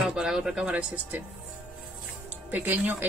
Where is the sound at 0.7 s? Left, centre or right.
Right.